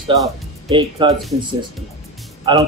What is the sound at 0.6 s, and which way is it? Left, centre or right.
Speech, centre.